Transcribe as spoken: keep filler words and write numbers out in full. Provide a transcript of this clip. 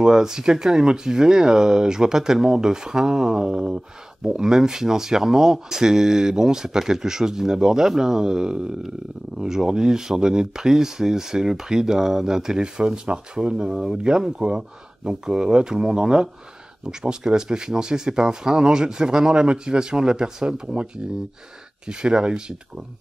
Si quelqu'un est motivé, euh, je vois pas tellement de freins. Euh, bon, même financièrement, c'est bon, c'est pas quelque chose d'inabordable. Hein. Euh, aujourd'hui, sans donner de prix, c'est, c'est le prix d'un, d'un téléphone, smartphone euh, haut de gamme, quoi. Donc euh, voilà, tout le monde en a. Donc je pense que l'aspect financier, c'est pas un frein. Non, je, c'est vraiment la motivation de la personne pour moi qui, qui fait la réussite, quoi.